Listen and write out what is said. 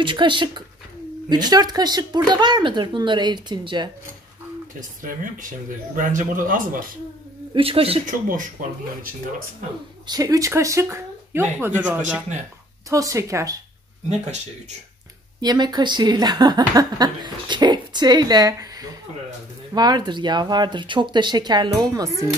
3 kaşık, 3-4 kaşık burada var mıdır bunları eritince? Kestiremiyorum ki şimdi. Bence burada az var. 3 kaşık. Çünkü çok boşluk var bunların içinde, baksana. Şey, 3 kaşık yok Ne? 3 mudur orada? Kaşık ne? Toz şeker. Ne kaşığı 3? Yemek kaşığıyla. Yemek kaşığı. Kepçeyle. Yoktur herhalde. Ne? Vardır ya, vardır. Çok da şekerli olmasın.